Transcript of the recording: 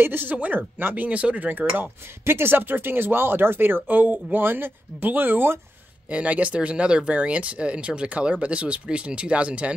This is a winner, not being a soda drinker at all. Picked this up thrifting as well, a Darth Vader 01 blue. And I guess there's another variant in terms of color, but this was produced in 2010.